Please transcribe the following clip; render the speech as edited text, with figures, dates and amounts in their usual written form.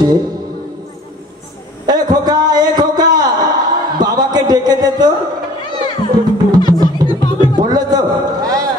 এ খোকা, এ খোকা, বাবাকে ডেকে দে তো। বললো তো।